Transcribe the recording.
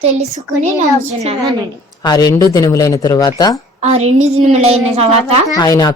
తెలుసుకుని నమ్ముచున్నామని. ఆ 2 దినములైన తరువాత, ఆ 2 దినములైన తర్వాత ఆయన.